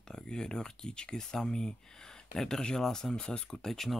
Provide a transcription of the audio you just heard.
Takže dortíčky samý. Nedržela jsem se skutečnosti.